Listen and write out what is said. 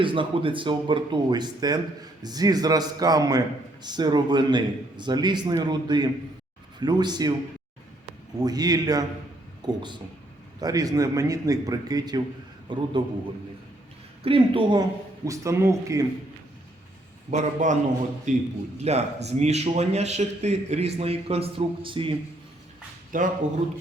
Знаходиться обертовий стенд зі зразками сировини залізної руди, флюсів, вугілля, коксу та різноманітних брикетів рудовугольних. Крім того, установки барабанного типу для змішування шихти різної конструкції та.